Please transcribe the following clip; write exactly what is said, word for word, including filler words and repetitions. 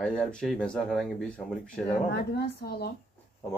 Kayda değer bir şey, mezar, herhangi bir sembolik bir şeyler var mı? Merdiven sağlam. Tamam.